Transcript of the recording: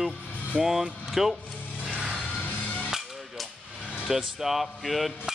1, go. There we go. Dead stop, good.